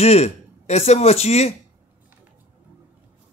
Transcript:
ئێستا بوو بە چی؟